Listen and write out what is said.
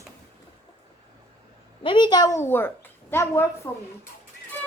Maybe that will work. That worked for me.